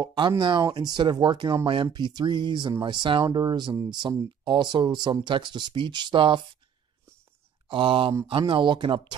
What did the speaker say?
I'm now, instead of working on my MP3s and my sounders and some text-to-speech stuff, I'm now looking up